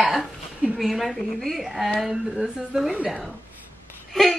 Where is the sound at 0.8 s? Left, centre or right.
Centre.